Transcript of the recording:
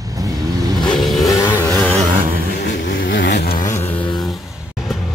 (no speech)